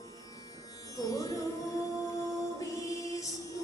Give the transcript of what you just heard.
Guru.